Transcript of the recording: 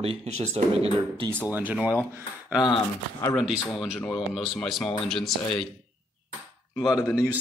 It's just a regular diesel engine oil. I run diesel engine oil on most of my small engines. A lot of the new